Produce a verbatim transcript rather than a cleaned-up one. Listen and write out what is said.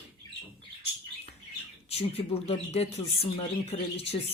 Çünkü burada bir de tılsımların kraliçesi.